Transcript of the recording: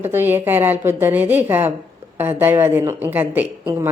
ఏ కాయ రాలిపోద్ది అనేది ఇక దైవాధీనం, ఇంకంతే. ఇంక.